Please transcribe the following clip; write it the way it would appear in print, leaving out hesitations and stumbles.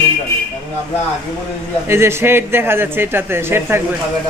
কারণ আমরা আগে বলে দিই। এই যে শেড দেখা যাচ্ছে, এটাতে শেড থাকবে।